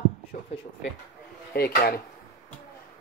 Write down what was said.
شوفي شوفي هيك يعني.